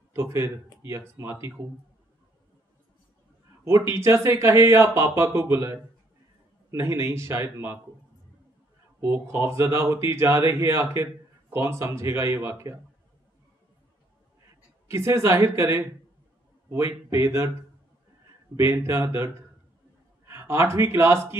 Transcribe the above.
तो फिर यकमाती खून। वो टीचर से कहे या पापा को बुलाए, नहीं नहीं शायद माँ को। वो खौफजदा होती जा रही है, आखिर कौन समझेगा ये वाकया। किसे जाहिर करे वो एक बेदर्द बेइंतहा दर्द। 8वीं क्लास की।